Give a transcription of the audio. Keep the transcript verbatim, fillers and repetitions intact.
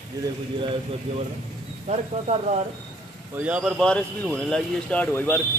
ये देखो जी रहा है ऐश्वर्य वर्धन सर क्या कर रहा है। और यहाँ पर बारिश भी होने लगी है, स्टार्ट हुई बार।